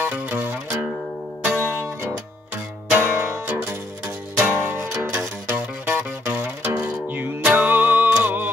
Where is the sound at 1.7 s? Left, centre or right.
Right.